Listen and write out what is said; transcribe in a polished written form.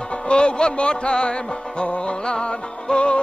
Oh, one more time. Hold on. Oh.